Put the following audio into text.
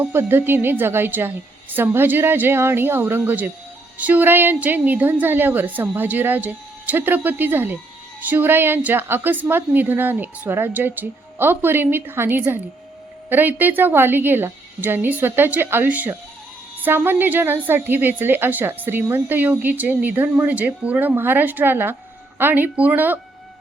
पद्धतीने जगायचे आहे. संभाजीराजे आणि औरंगजेब. शिवरायांचे निधन झाल्यावर संभाजीराजे छत्रपती झाले. शिवरायांच्या अकस्मात निधनाने स्वराज्याची अपरिमित हानी झाली. रयतेचा वाली गेला. ज्यांनी स्वतःचे आयुष्य सामान्य जनांसाठी वेचले अशा श्रीमंत योगीचे निधन म्हणजे पूर्ण महाराष्ट्राला आणि पूर्ण.